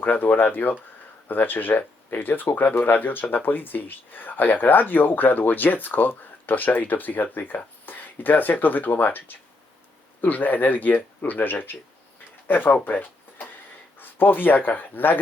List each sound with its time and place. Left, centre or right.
0.0 s speech: left
12.8 s a sound: left
14.0 s speech: left